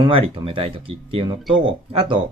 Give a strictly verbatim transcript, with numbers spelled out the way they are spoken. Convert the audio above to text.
んわり止めたい時っていうのと、あと、